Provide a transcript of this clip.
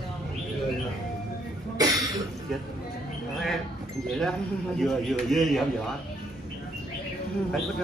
Chết. Vậy đó, vừa vừa dê vừa không vỏ. Phải.